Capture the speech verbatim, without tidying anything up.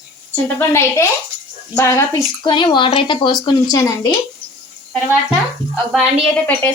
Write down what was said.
చింతపండు అయితే బాగా పిసుకొని వాటర్ అయితే పోసుకొని ఉంచానండి. తర్వాత ఒక బాండి అయితే పెట్టేసి.